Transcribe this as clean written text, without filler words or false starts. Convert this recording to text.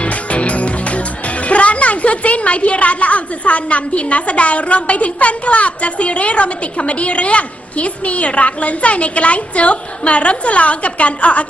พระนางคู่จิ้นไมค์พิรัชต์และออมสุชาร์นำทีมนักแสดงรวมไปถึงแฟนคลับจากซีรีส์โรแมนติกคอมเมดี้เรื่อง Kiss Me รักล้นใจในแกล้งจุ๊บมาเริ่มฉลองกับการออกอาก